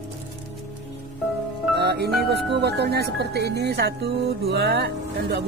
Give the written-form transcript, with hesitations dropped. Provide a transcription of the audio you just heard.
Ini bosku botolnya seperti ini, 1, 2, dan 2.